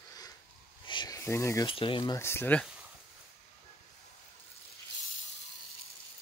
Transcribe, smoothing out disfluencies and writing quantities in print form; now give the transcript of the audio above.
Şöyle yine göstereyim ben sizlere.